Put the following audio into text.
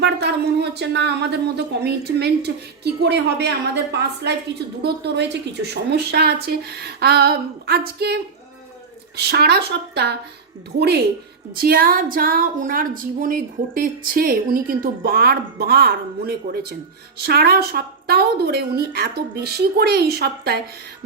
তার মনে হচ্ছে না, আমাদের মধ্যে কমিটমেন্ট কি করে হবে, আমাদের পাস্ট লাইফ কিছু দূরত্ব রয়েছে, কিছু সমস্যা আছে। আজকে সারা সপ্তাহ ধরে যা যা ওনার জীবনে ঘটেছে উনি কিন্তু বারবার মনে করেছেন। সারা সপ্তাহ ধরে উনি এত বেশি করে এই সপ্তাহে।